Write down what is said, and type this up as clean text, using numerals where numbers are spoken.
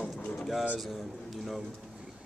Comfortable with the guys, and, you know,